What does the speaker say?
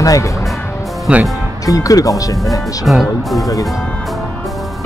ないけどね。はい。急に来るかもしれんね、後ろから追いかけてきて。